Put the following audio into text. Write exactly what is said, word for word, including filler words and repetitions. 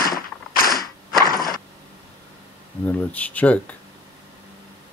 And then let's check.